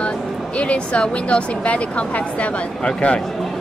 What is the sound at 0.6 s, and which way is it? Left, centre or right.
A woman's voice, left.